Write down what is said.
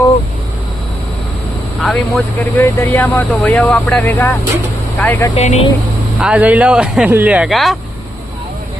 આવી મોજ કરવી હોય દરિયામાં તો વૈયાઓ આપણા ભેગા, કાંઈ ઘટે નહીં. આ જોઈ લો, લે કા.